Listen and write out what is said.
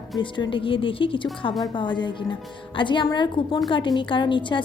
রেস্টুরেন্টে গিয়ে দেখি কিছু খাবার পাওয়া যায় কিনা। আজকে আমরা আর কুপন কাটিনি, কারণ ইচ্ছা।